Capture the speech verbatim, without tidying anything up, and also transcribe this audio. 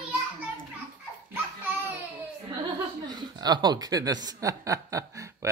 Oh, goodness. Well.